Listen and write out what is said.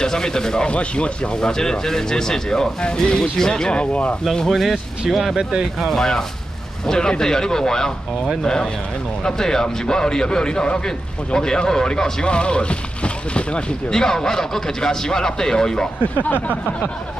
食啥物特别讲？我想我吃好我。这细节哦。伊想我啦。两份彼想我欲底跤啦。毋啊，这落底啊，你无看啊？哦，彼烂啊，彼烂。落底啊，毋是我予你啊，欲予你哪有要紧？我摕较好，你敢有想较好？你敢有法度阁摕一家箱仔落底予伊无？